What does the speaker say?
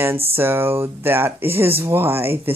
And so that is why this